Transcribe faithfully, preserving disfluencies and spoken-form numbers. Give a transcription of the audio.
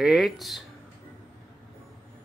It's.